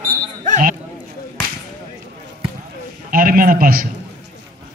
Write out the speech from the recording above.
அருமையான பாஸ்.